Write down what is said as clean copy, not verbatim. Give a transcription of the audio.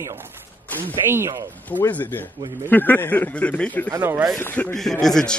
Damn. Who is it then? Is it me? I know, right? Is it